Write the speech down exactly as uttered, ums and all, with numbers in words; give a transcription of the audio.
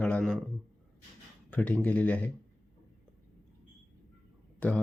नळानं fitting केलेली आहे. तर.